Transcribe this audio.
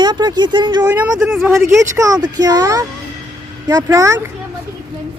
Yaprak, yeterince oynamadınız mı? Hadi geç kaldık ya. Yaprak. Hadi gitmemiz.